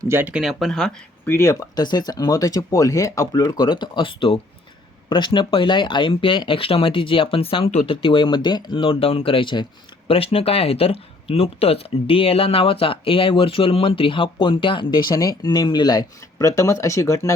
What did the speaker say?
ज्या ठिकाणी आपण हा PDF तसेच महत्त्वाचे पोल हे अपलोड करत असतो. प्रश्न पहिला आहे, IMPI extra माहिती जी आपण सांगतो तर ती वहीमध्ये नोट डाऊन करायची आहे. प्रश्न काय आहे तर नुकतंच DLA नावाचा AI virtual मंत्री हा कोणत्या देशाने नेमलेला आहे? प्रथमच अशी घटना.